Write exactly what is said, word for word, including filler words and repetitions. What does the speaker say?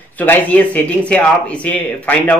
So guys, ये setting से आप इसे फाइंड आउट।